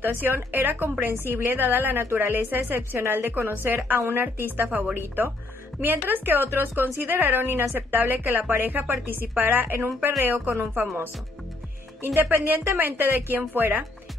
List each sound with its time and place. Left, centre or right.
0.0 s speech: right
12.0 s speech: right